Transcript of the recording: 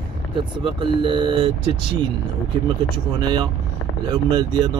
كتسبق التدشين. وكما كتشوفوا هنايا العمال ديالنا.